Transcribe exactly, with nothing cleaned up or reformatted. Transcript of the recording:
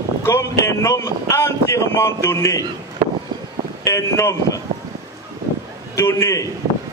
Comme un homme entièrement donné, un homme donné.